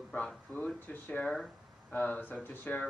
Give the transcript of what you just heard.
brought food to share. So to share.